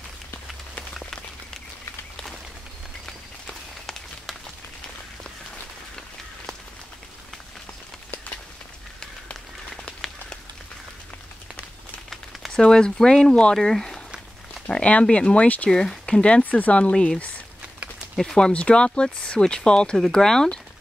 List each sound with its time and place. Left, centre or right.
0.9 s a sound: centre
3.1 s run: centre
12.1 s a sound: centre
12.5 s speech: centre
14.7 s speech: left
15.7 s speech: centre
16.4 s speech: left
18.1 s speech: centre
18.5 s speech: left